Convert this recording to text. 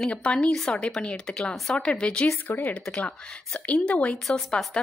நீங்கள் பன்னீர் சாட்டே பண்ணி எடுத்துக்கலாம், சாட்டட் வெஜ்ஜீஸ் கூட எடுத்துக்கலாம். ஸோ இந்த white sauce pasta.